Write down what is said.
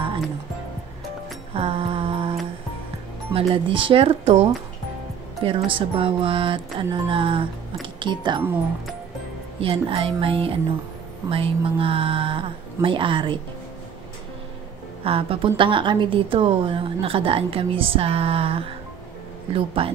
Ano, maladisyerto, pero sa bawat ano na makikita mo, yan ay may ano, may mga may-ari. Papunta nga kami dito, nakadaan kami sa lupa.